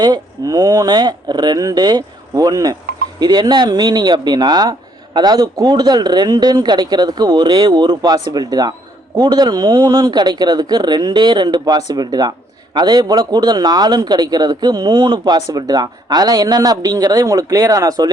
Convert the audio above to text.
3 2 1. இது என்ன மீனிங் அப்படின்னா, அதாவது கூடுதல் 2ன்னு கிடைக்கிறதுக்கு ஒரே ஒரு பாசிபிலிட்டி தான். கூடுதல் 3ன்னு கிடைக்கிறதுக்கு ரெண்டே ரெண்டு பாசிபிலிட்டி தான். அதே போல் கூடுதல் 4ன்னு கிடைக்கிறதுக்கு 3 பாசிபிலிட்டி தான். அதெல்லாம் என்னென்ன அப்படிங்கிறதை உங்களுக்கு கிளியராக நான் சொல்லி.